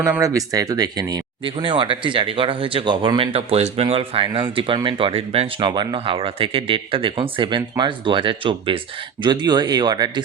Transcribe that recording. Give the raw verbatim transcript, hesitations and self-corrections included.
আমরা বিস্তারিত দেখে নিই। দেখুন, এই অর্ডারটি জারি করা হয়েছে Government of West Bengal, Finance Department, Audit Branch, Nabanna, Howrah থেকে। ডেটটা দেখুন, সেভেন্থ মার্চ দু হাজার চব্বিশ। যদিও এই অর্ডারটি